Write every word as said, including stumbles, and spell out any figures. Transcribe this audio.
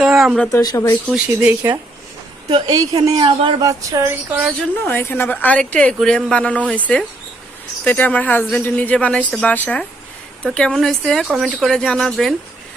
তো আমরা তো সবাই খুশি দেখা। তো এইখানে আবার বাচ্চার ই করার জন্য এখানে আবার আরেকটা একুরিয়াম বানানো হয়েছে। তো এটা আমার হাজবেন্ড নিজে বানাইছে বাসায়। তো কেমন হয়েছে কমেন্ট করে জানাবেন।